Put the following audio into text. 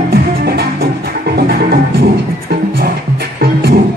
(no speech)